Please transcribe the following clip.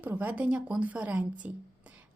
Проведення конференцій.